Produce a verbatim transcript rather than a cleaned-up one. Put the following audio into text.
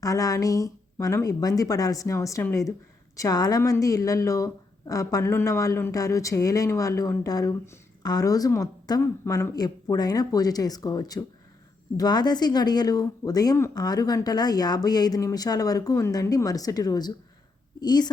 అలా అని మనం ఇబ్బంది పడాల్సిన అవసరం లేదు. చాలామంది ఇళ్ళల్లో పనులున్న వాళ్ళు ఉంటారు, చేయలేని వాళ్ళు ఉంటారు. ఆ రోజు మొత్తం మనం ఎప్పుడైనా పూజ చేసుకోవచ్చు. ద్వాదశి గడియలు ఉదయం ఆరు గంటల యాభై ఐదు నిమిషాల వరకు ఉందండి మరుసటి రోజు. ఈ.